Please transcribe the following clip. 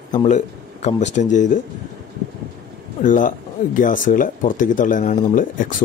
നമ്മൾ കമ്പസ്റ്റൻ ചെയ്ത് ഉള്ള ഗ്യാസുകളെ പുറത്തേക്ക് തള്ളാനാണ് നമ്മൾ.